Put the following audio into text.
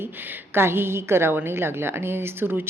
काहीही करावं नाही लागलं. आणि सुरू.